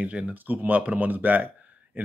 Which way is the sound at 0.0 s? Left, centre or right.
Right.